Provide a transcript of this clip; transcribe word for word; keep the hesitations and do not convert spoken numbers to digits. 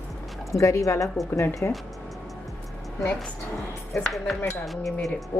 गरी वाला कोकोनट है। नेक्स्ट इसके अंदर मैं डालूँगी मेरे।